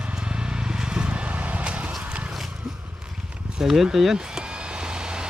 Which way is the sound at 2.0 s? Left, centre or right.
Right.